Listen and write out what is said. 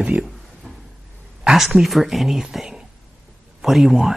You. Ask me for anything. What do you want?